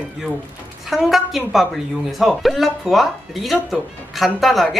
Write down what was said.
요 삼각김밥을 이용해서 필라프와 리조또 간단하게.